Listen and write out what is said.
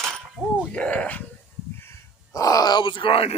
Oh, yeah. Ah, that was a grinder.